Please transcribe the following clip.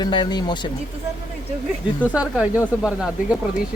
ഉണ്ടായിരുന്ന emotion. Jithu sir കഴിഞ്ഞ ദിവസം പറഞ്ഞ അധിക പ്രതീക്ഷ.